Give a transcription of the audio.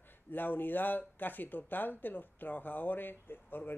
La unidad casi total de los trabajadores.